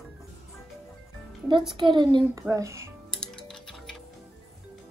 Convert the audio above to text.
Let's get a new brush.